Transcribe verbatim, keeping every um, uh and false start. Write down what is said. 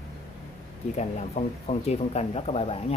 Chi cành làm phân phân chi phân cành rất là bài bản nha.